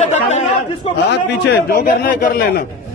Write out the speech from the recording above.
हाथ पीछे, जो करना है कर लेना।